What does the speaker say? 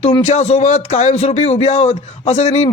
तुमच्यासोबत कायमस्वरूपी उभी आहोत, असं त्यांनी.